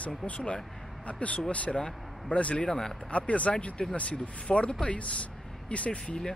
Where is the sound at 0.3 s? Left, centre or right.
Left.